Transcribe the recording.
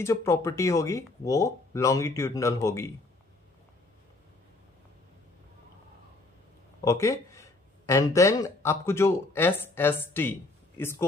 जो प्रॉपर्टी होगी वो लॉन्गिट्यूडनल होगी। Okay, and then आपको जो SST इसको